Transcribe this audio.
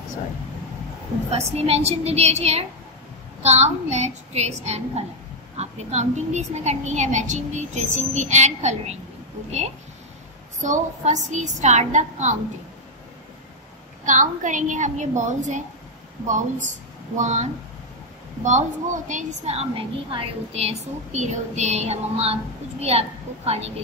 Sorry. Firstly mention the date here. Count, match, trace and color. आपने counting भी इसमें करनी है, मैचिंग भी, ट्रेसिंग भी एंड कलरिंग भी। Okay, so firstly start the counting. Count करेंगे हम, ये बाउल्स हैं, बाउल्स 1, बाउल्स वो होते हैं जिसमें आप मैगी खा रहे होते हैं, सूप पी रहे होते हैं, या मम्मा कुछ भी आपको खाने के।